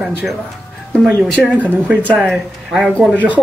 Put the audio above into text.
感觉了。那么有些人可能会在麻药过了之后。